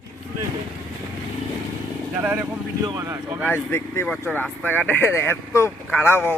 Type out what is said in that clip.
যারা এরকম ভিডিও বানায়। গাইস, দেখতেই পাচ্ছ রাস্তাঘাটের এত খারাপ।